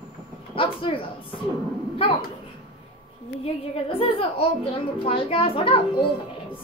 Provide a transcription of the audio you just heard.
Let's do this. Come on. This is an old game to play, guys. Look how old it is.